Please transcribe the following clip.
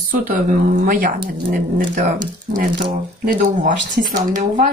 Суто моя недоуважність, вам неуважність.